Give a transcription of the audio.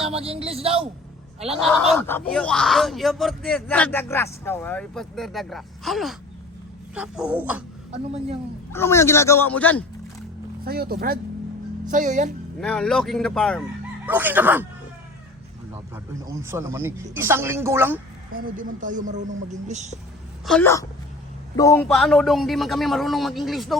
Mag-English daw. Alam nga naman. You put this the grass now. You put there the grass. Hala. Nabuang. Ano man yung Ano mo yung ginagawa mo dyan? Sa'yo to, Brad? Sa'yo yan? Now, looking the farm. Looking the farm. Hala, Brad. Ay, naunsa naman eh. Isang linggo lang. Paano di man tayo marunong mag-English? Hala. Dong, paano dong? Di man kami marunong mag-English dong.